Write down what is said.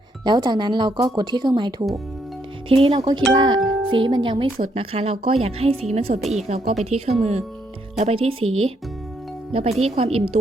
แล้วจากนั้นเราก็กดที่เครื่องหมายถูก ทีนี้เราก็คิดว่าสีมันยังไม่สดนะคะ เราก็อยากให้สีมันสดไปอีก เราก็ไปที่เครื่องมือ เราไปที่สี เราไปที่ความอิ่มตัว